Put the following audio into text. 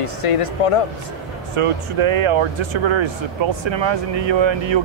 See this product? So today our distributor is Pulse Cinemas in the UK.